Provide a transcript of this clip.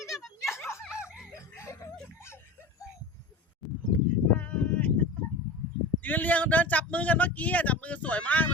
ยืนเรียงเดินจับมือกันเมื่อกี้อะจับมือสวยมาก